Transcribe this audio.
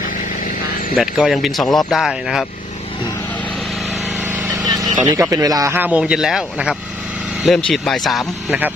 แบตก็ยังบิน2รอบได้นะครับ ตอนนี้ก็เป็นเวลา5โมงเย็นแล้วนะครับ เริ่มฉีดบ่าย3นะครับ